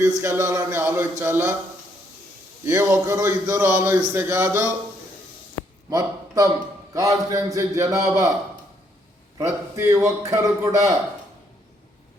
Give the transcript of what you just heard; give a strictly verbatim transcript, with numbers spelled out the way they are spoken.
తీసుకెళ్లాలని ఆలోచించాలా. ఏ ఒక్కరు ఇద్దరు ఆలోచిస్తే కాదు, మొత్తం కాన్స్టిట్యున్సీ జనాభా ప్రతి ఒక్కరు కూడా.